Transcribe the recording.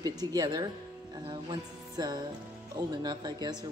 It together once it's old enough, I guess, or